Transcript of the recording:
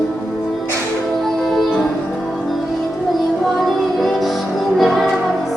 Ні вітру, ні волі, ні неба, ні.